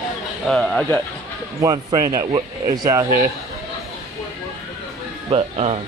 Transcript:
I got one friend that is out here, but.